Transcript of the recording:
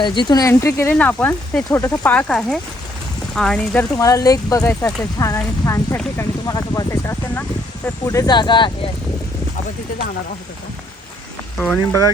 जिथून एंट्री केली ना आपण, ते छोटंसं पार्क आहे. आणि जर तुम्हाला लेक बघायचं असेल छान आणि छानशा ठिकाणी तुम्हाला असं बसायचं असेल ना, तर पुढे जागा आहे अशी, आपण तिथे जाणार आहोत आता. हो, आणि बघा.